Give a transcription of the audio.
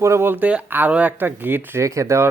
পরে বলতে আরও একটা গিট রেখে দেওয়ার।